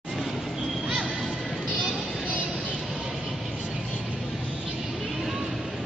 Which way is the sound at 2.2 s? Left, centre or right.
Right.